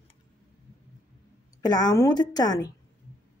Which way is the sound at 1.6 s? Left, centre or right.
Centre.